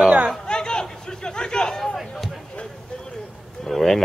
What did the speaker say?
Bueno.